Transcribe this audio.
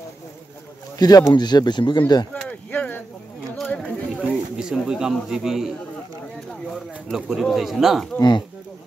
Ketia pungjise Beisumpuikam te? Etu Beisumpuikam GB log koribo jaise na.